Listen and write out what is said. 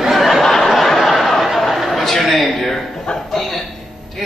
What's your name, dear? Dina.